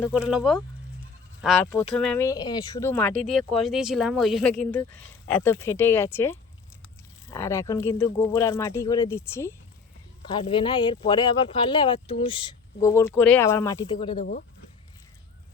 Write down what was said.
করে নেবো। আর প্রথমে আমি শুধু মাটি দিয়ে কষ দিয়েছিলাম, ওই জন্য কিন্তু এত ফেটে গেছে। আর এখন কিন্তু গোবর আর মাটি করে দিচ্ছি, ফাটবে না। এরপরে আবার ফাটলে আবার তুষ গোবর করে আবার মাটিতে করে দেবো।